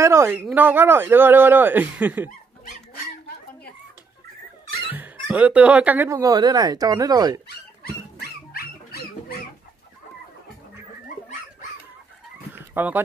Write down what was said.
Hết rồi, no quá rồi, được rồi, được rồi, được rồi. Từ từ thôi, căng hết bụng rồi, đây này, tròn hết rồi. Còn một con.